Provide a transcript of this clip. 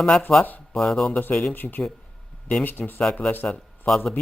Mert var. Bu arada onu da söyleyeyim çünkü demiştim size arkadaşlar, fazla.